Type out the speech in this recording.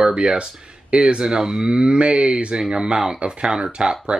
RBS is an amazing amount of countertop prep.